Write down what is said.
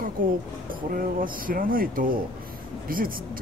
こうこれは知らないと美術って。